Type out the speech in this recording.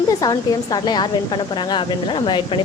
இந்த 7 PM ஸ்லாட்டில் யார் வின் பண்ண போகிறாங்க அப்படின்றத நம்ம வெயிட் பண்ணி.